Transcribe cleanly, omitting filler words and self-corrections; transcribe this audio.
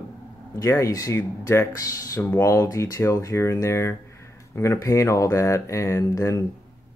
Yeah, you see decks, some wall detail here and there. I'm going to paint all that and then